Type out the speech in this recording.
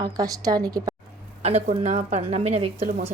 కష్టానికి అనుకున్న నమ్మిన వ్యక్తులు మోసం.